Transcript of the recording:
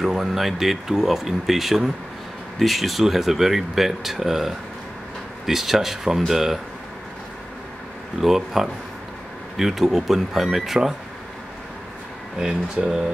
019, day 2 of inpatient. This Shih Tzu has a very bad discharge from the lower part due to open pyometra, and